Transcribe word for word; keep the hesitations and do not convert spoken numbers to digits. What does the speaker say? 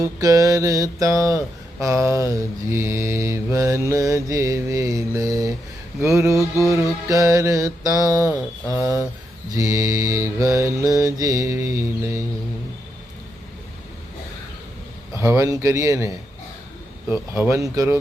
કરતા આ જીવન જીવી લે, ગુરુ ગુરુ કરતા આ જીવન જીવી લે. હવન કરીએ ને તો હવન કરો.